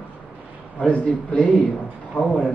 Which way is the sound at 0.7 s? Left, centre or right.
Left.